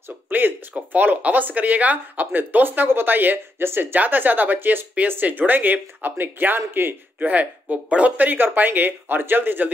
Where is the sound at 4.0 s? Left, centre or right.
Right.